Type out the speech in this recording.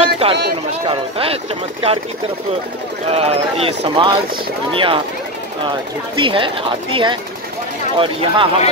चमत्कार को नमस्कार होता है। चमत्कार की तरफ ये समाज, दुनिया झुकती है, आती है। और यहाँ हम।